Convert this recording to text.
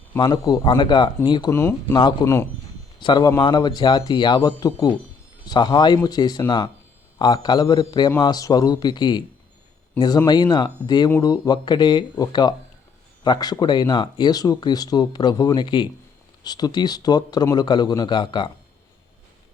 మనకు అనగా నీకును నాకును సర్వమానవ జాతి యావత్తుకు సహాయము చేసిన ఆ కల్వరి ప్రేమ స్వరూపికి, నిజమైన దేవుడు ఒక్కడే ఒక రక్షకుడైన యేసుక్రీస్తు ప్రభువునికి స్తుతి స్తోత్రములు కలుగునుగాక.